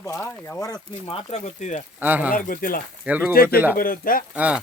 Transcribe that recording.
Everest ಮಾತ್ರ ಗೊತ್ತಿದೆ, ಎಲ್ಲರಿಗೂ ಗೊತ್ತಿಲ್ಲ. ಇಷ್ಟೇ ಎಲ್ರಿಗೂ ಗೊತ್ತಿಲ್ಲ. ಕೆಜಿ ಬರುತ್ತೆ.